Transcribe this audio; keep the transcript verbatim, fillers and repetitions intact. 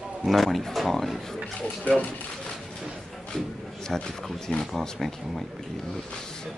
No twenty-five. He's had difficulty in the past making weight, but he looks.